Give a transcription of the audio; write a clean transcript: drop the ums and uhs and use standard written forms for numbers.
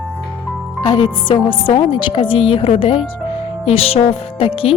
А від цього сонечка з її грудей йшов такий